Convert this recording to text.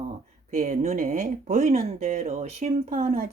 그의 눈에 보이는 대로 심판하지.